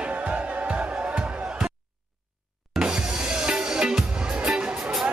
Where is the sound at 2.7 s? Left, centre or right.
Centre.